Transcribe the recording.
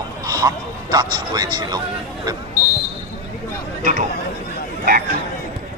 হাত টাচ হয়েছিল। দুটো ব্যাক।